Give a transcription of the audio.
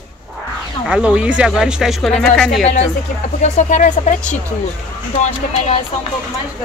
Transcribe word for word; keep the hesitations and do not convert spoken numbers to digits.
A Louise agora está escolhendo a caneta. É melhor essa aqui, porque eu só quero essa pra título. Então acho que é melhor essa um pouco mais grande.